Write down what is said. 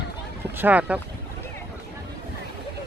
ทุกชาติครับ